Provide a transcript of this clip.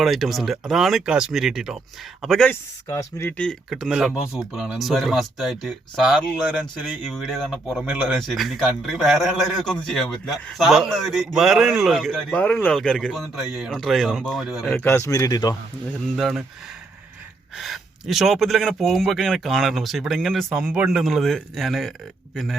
Items ഉണ്ട്. അതാണ് Kashmiri tea കേട്ടോ. അപ്പോൾ ഗൈസ്, കാശ്മീരി ടീ കിട്ടുന്ന സംഭവം സൂപ്പറാണ്. എന്തായാലും മസ്റ്റ് ആയിട്ട് സാറിലുള്ളവരും ശരി, ഈ വീഡിയോ കാണുന്ന പുറമേ ഉള്ളവരും ശരി, ഇനി കൺട്രി വേറെ ഉള്ളവരൊക്കെ ഒന്നും ചെയ്യാൻ പറ്റില്ല. സാറിലുള്ളവര് വേറെയുള്ള ആൾക്കാർക്ക് ഒന്ന് ട്രൈ ചെയ്യണം. ട്രൈ ചെയ്യണം. സംഭവം ഒരു variety. Kashmiri tea കേട്ടോ. എന്താണ് ഈ ഷോപ്പിൽ ഇങ്ങനെ പോകുമ്പോൾ ഒക്കെ ഇങ്ങനെ കാണാറുണ്ട്. പക്ഷേ ഇവിടെ ഇങ്ങനെ ഒരു സംഭവം ഉണ്ട് എന്നുള്ളത് ഞാൻ പിന്നെ.